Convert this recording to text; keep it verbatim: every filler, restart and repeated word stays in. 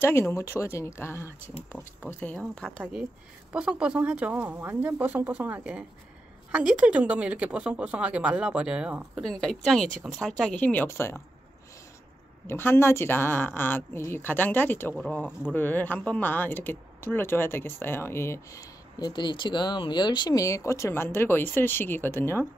갑자기 너무 추워지니까 지금 보세요. 바닥이 뽀송뽀송하죠. 완전 뽀송뽀송하게. 한 이틀 정도면 이렇게 뽀송뽀송하게 말라버려요. 그러니까 잎장이 지금 살짝 힘이 없어요. 지금 한낮이라 아, 이 가장자리 쪽으로 물을 한 번만 이렇게 둘러줘야 되겠어요. 이 얘들이 지금 열심히 꽃을 만들고 있을 시기거든요.